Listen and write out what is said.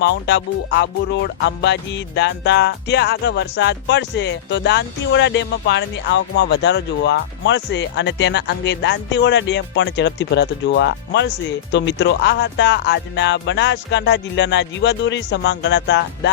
Mount Abu, Abu road, Ambaji, Danta ત્યાં આગળ વરસાદ પડશે તો દાંતીવાડા ડેમમાં પાણીની આવકમાં વધારો જોવા મળશે અને તેના અંગે દાંતીવાડા ડેમ પણ ઝડપથી ભરાતો જોવા મળશે. તો મિત્રો, આ હતા આજના બનાસકાંઠા જિલ્લાના જીવાદોરી સમાન ગણાતા.